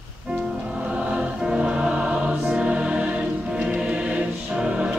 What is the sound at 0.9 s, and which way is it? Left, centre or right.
Music, right.